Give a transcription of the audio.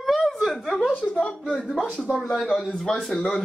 Amazing! Dimash is not playing. Dimash is not relying on his voice alone.